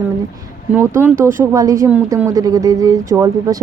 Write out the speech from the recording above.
নতুন তোষক বালিশে মুতে মুতে রেখে দেয়, যে জল পিপাসা।